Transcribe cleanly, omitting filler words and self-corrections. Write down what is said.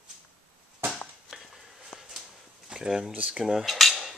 Okay, I'm just gonna